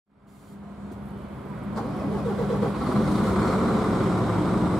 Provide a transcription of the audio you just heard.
(no speech)